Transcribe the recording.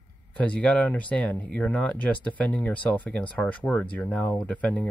Because you got to understand, you're not just defending yourself against harsh words, you're now defending